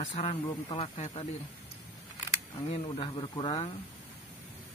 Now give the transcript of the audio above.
Penasaran belum telak kayak tadi. Angin udah berkurang.